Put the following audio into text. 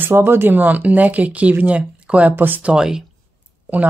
Oslobodimo neke kivnje koja postoji u